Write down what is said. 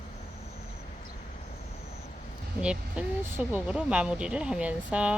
예쁜 수국으로 마무리를 하면서.